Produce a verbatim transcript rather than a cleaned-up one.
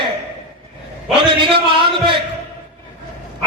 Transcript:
ಒಂದು ನಿಗಮ ಆಗಬೇಕು.